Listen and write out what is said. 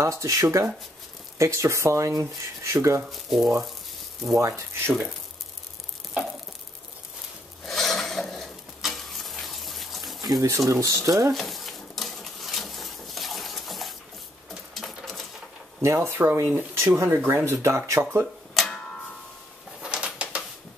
Caster sugar, extra fine sugar or white sugar. Give this a little stir. Now throw in 200 grams of dark chocolate.